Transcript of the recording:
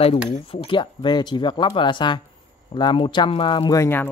Đầy đủ phụ kiện về chỉ việc lắp vào là xài, là 110 ngàn.